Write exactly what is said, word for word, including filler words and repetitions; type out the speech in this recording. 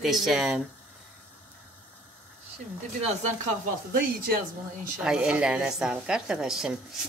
Muhteşem. Şimdi birazdan kahvaltıda yiyeceğiz bunu inşallah. Ay ellerine sağlık arkadaşım.